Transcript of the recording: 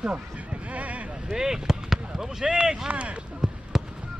Vem! Vamos, gente!